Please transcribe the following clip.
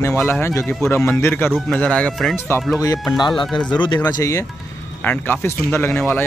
वाला है, जो कि पूरा मंदिर का रूप नजर आएगा फ्रेंड्स। तो आप लोगों को ये पंडाल आकर ज़रूर देखना चाहिए एंड काफ़ी सुंदर लगने वाला है।